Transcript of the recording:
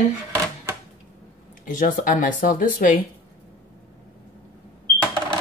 It's just to add my salt this way.